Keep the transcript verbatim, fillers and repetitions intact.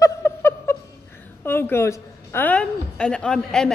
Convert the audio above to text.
Oh God. Um, and I'm M.